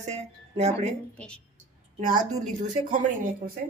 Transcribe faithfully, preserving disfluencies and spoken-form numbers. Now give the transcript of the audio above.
છે ને આપણે ને આદુ લીધું છે, ખમણી નાખ્યું છે.